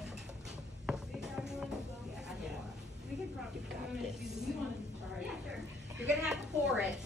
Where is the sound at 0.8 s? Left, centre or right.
Centre.